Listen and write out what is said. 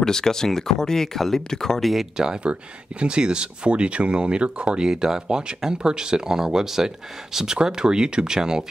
We're discussing the Cartier Calibre de Cartier Diver. You can see this 42mm Cartier dive watch and purchase it on our website. Subscribe to our YouTube channel if